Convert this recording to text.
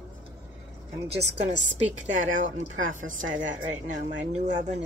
I'm just going to speak that out and prophesy that right now. My new oven